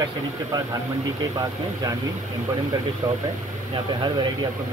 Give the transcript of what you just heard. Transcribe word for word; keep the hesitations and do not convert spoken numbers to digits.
शरीफ के पास, धान मंडी के पास में जानवी एम्पोरियम करके शॉप है। यहाँ पे हर वैरायटी आपको।